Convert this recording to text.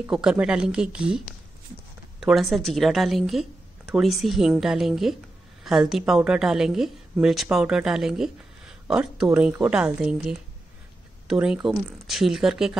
Cooker में डालेंगे घी, थोड़ा सा जीरा डालेंगे, थोड़ी सी हींग डालेंगे, हल्दी पाउडर डालेंगे, मिर्च पाउडर डालेंगे और तोरई को डाल देंगे। तोरई को छील करके।